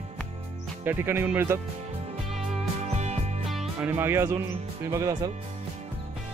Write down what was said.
या ठिकाणी येऊन मिळतात. आणि मागे अजून तुम्ही बघत असाल.